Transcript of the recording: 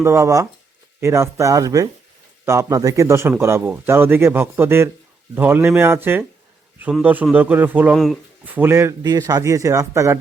বাবা এই রাস্তায় আসবে, তো আপনাদেরকে দর্শন করাবো। চারদিকে ভক্তদের ঢল নেমে আছে, সুন্দর সুন্দর করে ফুলের দিয়ে সাজিয়েছে রাস্তাঘাট।